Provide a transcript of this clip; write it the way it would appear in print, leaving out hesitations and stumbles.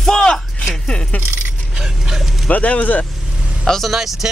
Fuck! But that was a nice attempt.